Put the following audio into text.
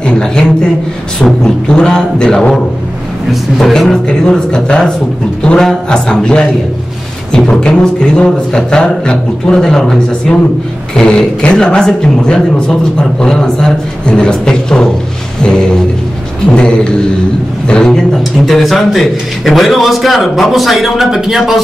En la gente su cultura del ahorro, porque hemos querido rescatar su cultura asamblearia y porque hemos querido rescatar la cultura de la organización, que es la base primordial de nosotros para poder avanzar en el aspecto de la vivienda. Interesante. Bueno, Oscar, vamos a ir a una pequeña pausa.